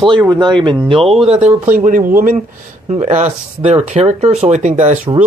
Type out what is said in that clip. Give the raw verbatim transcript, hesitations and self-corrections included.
Player would not even know that they were playing with a woman as their character, so I think that is really